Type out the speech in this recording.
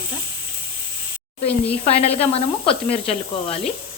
అయిపోయింది. ఫైనల్గా మనము కొత్తిమీర చల్లుకోవాలి.